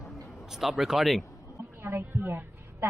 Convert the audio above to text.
Stop recording. มีอะไรเปลี่ยนแต่